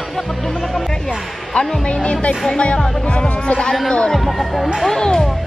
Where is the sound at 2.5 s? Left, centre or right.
Left.